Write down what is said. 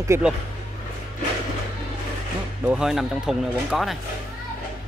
Kịp luôn. Đồ hơi nằm trong thùng này vẫn có này.